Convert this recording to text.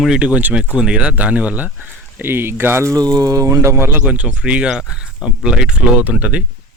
Humidity కొంచెం ఎక్కువ ఉంది కదా, దానివల్ల ఈ గాళ్ళు ఉండడం వల్ల కొంచెం ఫ్రీగా లైట్ ఫ్లో అవుతుంటుంది.